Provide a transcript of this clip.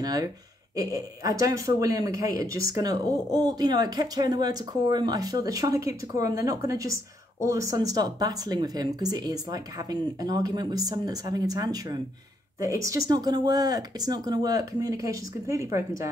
You know, I don't feel William and Kate are just going to, all you know, I kept hearing the word decorum. I feel they're trying to keep decorum. They're not going to just all of a sudden start battling with him, because it is like having an argument with someone that's having a tantrum. That it's just not going to work. It's not going to work. Communication's completely broken down.